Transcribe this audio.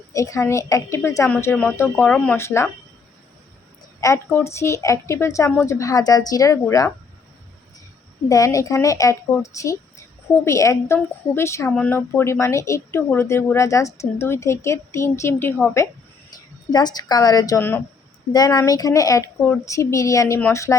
এখানে 1 টেবিল চামচের মতো গরম মশলা অ্যাড করছি, 1 টেবিল চামচ ভাজা জিরার গুঁড়া। দেন এখানে অ্যাড করছি একদম খুবই সামান্য পরিমাণে একটু হলুদের গুঁড়া, জাস্ট 2 থেকে 3 চিমটি হবে, জাস্ট কালারের জন্য। দেন আমি এখানে অ্যাড করছি বিরিয়ানি মশলা।